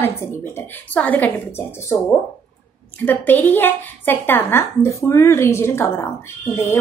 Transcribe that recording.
Centimetre. So அது கண்டுபிடிச்சாச்சு. So இப்போ பெரிய செக்டார்னா இந்த ஃபுல் ரீஜனும் கவர் ஆகும். இந்த